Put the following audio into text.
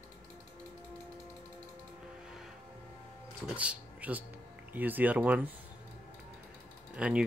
So let's just use the other one. And you